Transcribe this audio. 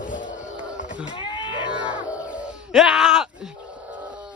Yeah!